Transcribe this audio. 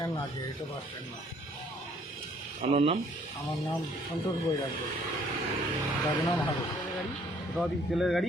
আছে, এটা bus stand না। আপনার নাম? আমার নাম সন্তোষ বৈরাগ্য, ডাক নাম হারু। গাড়ি, তেলের গাড়ি।